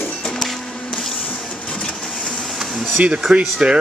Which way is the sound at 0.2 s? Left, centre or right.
Centre.